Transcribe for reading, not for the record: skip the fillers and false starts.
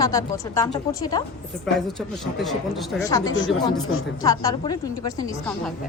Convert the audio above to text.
7-8 বছর। দামটা পড়ছে এটা? এটার প্রাইস হচ্ছে আপনার 2750 টাকা, কিন্তু 20% ডিসকাউন্ট থাকবে। তার উপরে 20% ডিসকাউন্ট থাকবে।